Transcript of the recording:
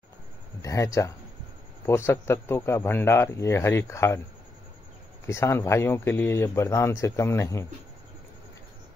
ढैंचा पोषक तत्वों का भंडार, ये हरी खाद किसान भाइयों के लिए ये वरदान से कम नहीं।